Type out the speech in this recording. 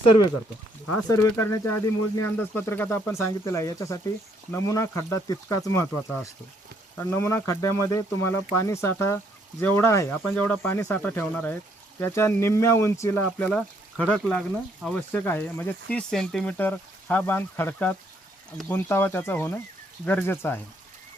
सर्वे करतो. हा सर्वे करण्याच्या आधी मोजणी अंदाजपत्रकात आपण सांगितलेलं आहे, याच्यासाठी नमुना खड्डा तितकाच महत्त्वाचा असतो. कारण नमुना खड्ड्यामध्ये तुम्हाला पाणी साठा जेवढा आहे, आपण जेवढा पाणी साठा ठेवणार आहे त्याच्या निम्म्या उंचीला आपल्याला खडक लागणं आवश्यक आहे. म्हणजे 30 सेंटीमीटर हा बांध खडकात गुंतावा त्याचा होणं गरजेचं आहे.